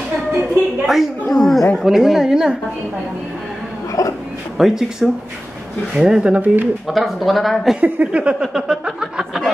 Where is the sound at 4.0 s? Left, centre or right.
Left.